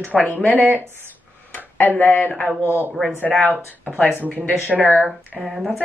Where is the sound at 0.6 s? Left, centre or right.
Right.